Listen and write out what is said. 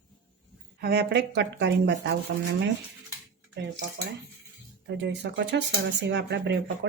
હવે આપણે કટ કરીને બતાવું તમને મેં બ્રેડ પકોડા. તો જોઈ શકો છો, સરસ એવા આપણા બ્રેડ પકોડા.